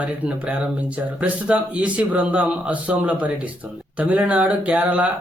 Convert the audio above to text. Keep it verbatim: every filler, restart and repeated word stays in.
పర్యటన ప్రారంభించారు. ప్రస్తుతం ఈసీ బృందం అస్సోంలో పర్యటిస్తుంది. తమిళనాడు, కేరళ.